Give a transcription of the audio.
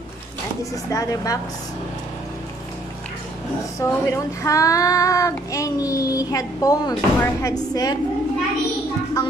And this is the other box. So we don't have any headphone or headset. Ang